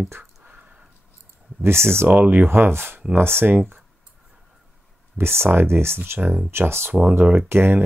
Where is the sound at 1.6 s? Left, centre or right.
Right.